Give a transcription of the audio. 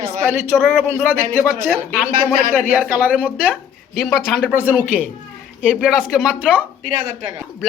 Spanish চরের বন্ধুরা দেখতে পাচ্ছেন, আনকমন একটা রিয়ার কালারের মধ্যে, ডিম বাচ্চা 100% ওকে। এই পেয়ার আজকে মাত্র 3000 টাকা।